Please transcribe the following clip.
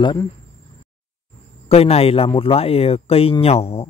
Lẫn. Cây này là một loại cây nhỏ.